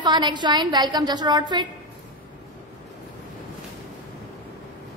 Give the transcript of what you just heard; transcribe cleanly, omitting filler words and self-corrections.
Next join, welcome just outfit.